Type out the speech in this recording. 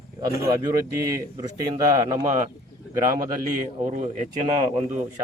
ಒಂದು ಅಭಿವೃದ್ಧಿ ದೃಷ್ಟಿಯಿಂದ ನಮ್ಮ ಗ್ರಾಮದಲ್ಲಿ ಅವರು ಹೆಚ್ಚಿನ ಒಂದು.